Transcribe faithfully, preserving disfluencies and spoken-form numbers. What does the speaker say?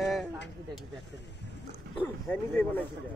হ্যাঁ, নিজেই বানাইছি।